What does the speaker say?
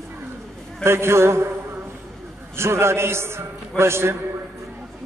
Thank you. Journalist, question.